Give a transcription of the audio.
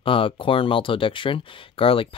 corn maltodextrin, garlic